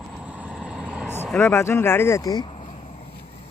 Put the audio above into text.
हे बघा, बाजून गाडी जाते.